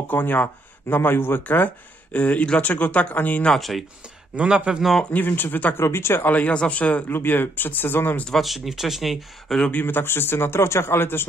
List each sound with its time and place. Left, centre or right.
0.1 s speech: left
3.5 s speech: centre
4.4 s speech: centre
5.1 s speech: left
5.8 s speech: left
6.2 s speech: left
7.1 s speech: left
8.4 s speech: centre
9.7 s speech: left